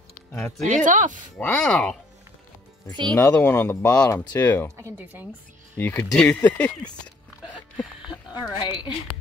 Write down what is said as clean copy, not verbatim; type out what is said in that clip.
That's it. And it's off. Wow. There's another one on the bottom too. I can do things. You could do things. All right.